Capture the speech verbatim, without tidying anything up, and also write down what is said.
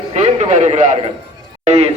சேர்ந்து வருகிறார்கள்.